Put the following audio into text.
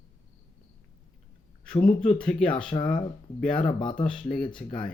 সমুদ্র থেকে আসা বেয়ারা বাতাস লেগেছে গায়ে।